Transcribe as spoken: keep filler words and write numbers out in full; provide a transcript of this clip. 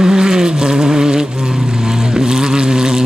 (no speech)